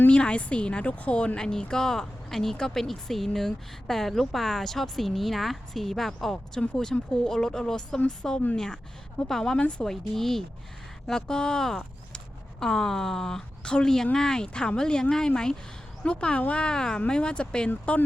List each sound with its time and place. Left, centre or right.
0.1 s a woman's voice: centre